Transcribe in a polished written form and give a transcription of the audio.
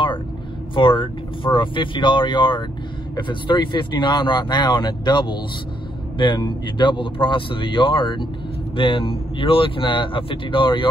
Yard for a $50 yard. If it's $359 right now and it doubles, then you double the price of the yard, then you're looking at a $50 yard.